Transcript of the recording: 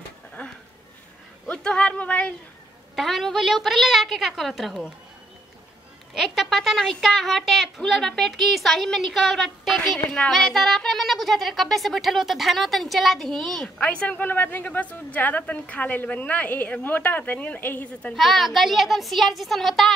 उ तोहार मोबाइल। त हमर मोबाइल ऊपर ले जाके का करत रहो? एक त पता नहीं का हटे, फूलल बा पेट की सही में निकलल बाटे की। अरे ना। मैं तारा अपने में ना बुझात रहे, कब्बे से बैठल हो तो धानवा तनी चला दही। ऐसन कोनो बात नहीं कि बस उ ज्यादा तनी खा लेल बनी ना, मोटा होता नहीं, एही से तनी। हां, गली एकदम सियार जैसन होता।